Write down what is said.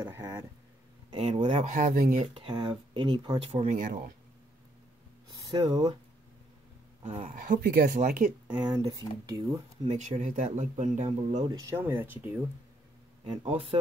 That I had, and without having it have any parts forming at all. So, I hope you guys like it, and if you do, make sure to hit that like button down below to show me that you do. And also,